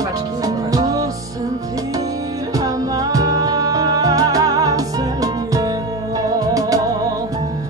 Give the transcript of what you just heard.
No sentir jamás el miedo.